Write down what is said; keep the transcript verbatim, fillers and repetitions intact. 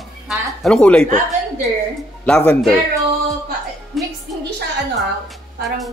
Ha? Anong kulay to? Lavender. Lavender. Pero, pa, mix, hindi siya ano ah, parang.